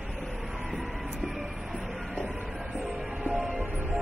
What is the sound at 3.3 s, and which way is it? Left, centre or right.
Music, right.